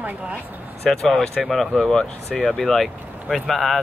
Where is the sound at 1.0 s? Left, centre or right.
Centre.